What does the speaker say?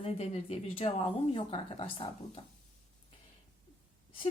Ne denir diye bir cevabım yok arkadaşlar burada.